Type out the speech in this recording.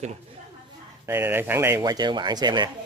Đây là để sẵn đây quay cho các bạn xem nè.